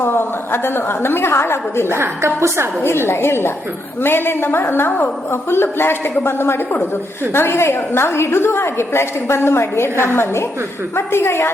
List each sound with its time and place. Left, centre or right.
0.0 s a woman's voice: left
2.0 s a woman's voice: right
2.8 s a woman's voice: left
5.3 s a woman's voice: left